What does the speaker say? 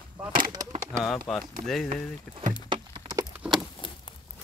हाँ पास देख देख देख कितने।